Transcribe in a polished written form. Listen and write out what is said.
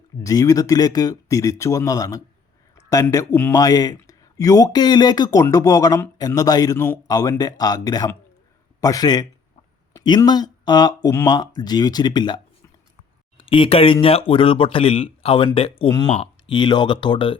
ജീവിതത്തിലേക്ക് തിരിച്ചു വന്നതാണ്. തന്റെ ഉമ്മായെ UKയിലേക്ക് കൊണ്ടുപോകണം എന്നതായിരുന്നു അവന്റെ ആഗ്രഹം. പക്ഷേ ഇന്ന് ആ ഉമ്മ ജീവിച്ചിരിപ്പില്ല. ഈ കഴിഞ്ഞ ഉരുൾപൊട്ടലിൽ അവന്റെ ഉമ്മ ഈ ലോകത്തോട്.